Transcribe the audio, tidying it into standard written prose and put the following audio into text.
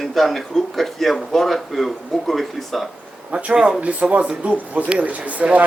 Санітарних рубках є в горах, в букових лісах. А чого лісовози дуб возили через село?